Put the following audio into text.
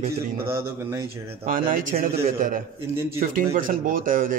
बता दो कि नहीं छेड़े। हाँ, नहीं छेड़े तो बेहतर है। इंडियन 15% बहुत है।